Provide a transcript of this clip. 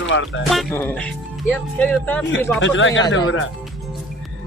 मारता है। ये फेंक देता है, फिर वापस नहीं आ कचरा कर दे जाएगा। पूरा।